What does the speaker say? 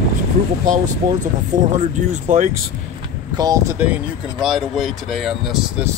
Pruvopowersports, over 400 used bikes. Call today and you can ride away today on this. This